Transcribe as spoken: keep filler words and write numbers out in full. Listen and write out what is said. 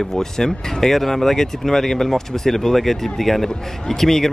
восемь. Agar mana bu logotip nimaligini bilmoqchi bo'lsanglar, bu logotip degani ikki ming.